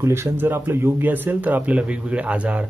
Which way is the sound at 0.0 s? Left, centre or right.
Right.